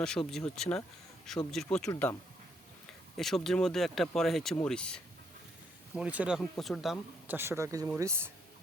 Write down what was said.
সবজি হচ্ছে না, সবজির প্রচুর দাম। এই সবজির মধ্যে একটা পরে হচ্ছে মরিচ। মরিচের এখন প্রচুর দাম, 400 টাকা কেজি মরিচ।